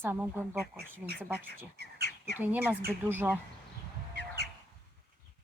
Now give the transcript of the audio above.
Samą głębokość, więc zobaczcie, tutaj nie ma zbyt dużo.